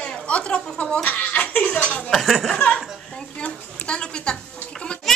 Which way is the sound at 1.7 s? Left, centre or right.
Centre.